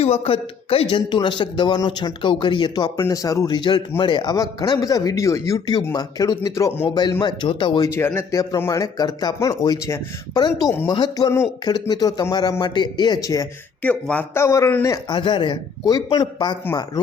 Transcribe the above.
વખત કઈ જંતુનાશક દવાનો છંટકાવ કરીએ તો આપણને સારું રિઝલ્ટ મળે, આવા ઘણા બધા વિડીયો યુટ્યુબમાં ખેડૂત મિત્રો મોબાઈલમાં જોતા હોય છે અને તે પ્રમાણે કરતા પણ હોય છે. પરંતુ મહત્ત્વનું ખેડૂત મિત્રો તમારા માટે એ છે કે વાતાવરણને આધારે કોઈ પણ પાકમાં.